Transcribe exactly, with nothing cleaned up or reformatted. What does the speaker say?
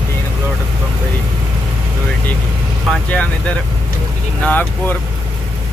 तीन प्लॉट बम्बई दो की। पाँचे हम इधर नागपुर।